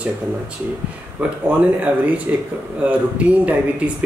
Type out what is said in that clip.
Check करना चाहिए। But on an average एक रूटीन डायबिटीज़।